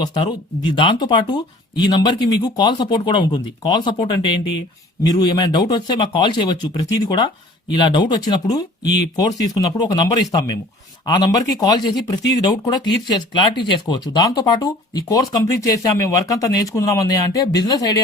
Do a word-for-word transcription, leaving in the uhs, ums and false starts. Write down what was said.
వస్తారు. ది- దాంతో పాటు ఈ నంబర్ కి మీకు కాల్ సపోర్ట్ కూడా ఉంటుంది. కాల్ సపోర్ట్ అంటే ఏంటి? మీరు ఏమైనా డౌట్ వస్తే మాకు కాల్ చేయవచ్చు. ప్రతిదీ కూడా ఇలా డౌట్ వచ్చినప్పుడు, ఈ కోర్స్ తీసుకున్నప్పుడు ఒక నంబర్ ఇస్తాం మేము. ఆ నంబర్ కి కాల్ చేసి ప్రతి డౌట్ కూడా క్లియర్ చేసి క్లారిటీ చేసుకోవచ్చు. దాంతో పాటు ఈ కోర్స్ కంప్లీట్ చేసాం మేము, వర్క్ అంతా నేర్చుకున్నామని అంటే బిజినెస్ ఐడియా.